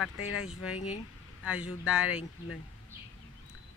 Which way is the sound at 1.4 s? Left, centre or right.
Centre.